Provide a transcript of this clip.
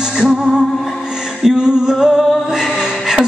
Come, your love has.